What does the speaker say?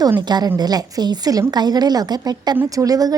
തോന്നിക്കാറുണ്ട് അല്ലേ? ഫേസിലും കൈകളിലൊക്കെ പെട്ടെന്ന് ചുളിവുകൾ.